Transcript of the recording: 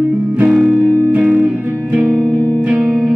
(no speech)